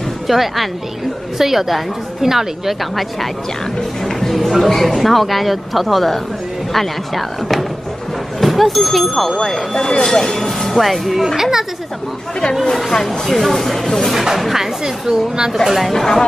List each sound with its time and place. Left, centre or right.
0.3 s speech: centre
4.0 s speech: centre
8.4 s a sound: centre
8.8 s speech: centre
9.8 s speech: left
10.8 s speech: centre
13.3 s speech: centre
14.1 s speech: centre
15.9 s speech: centre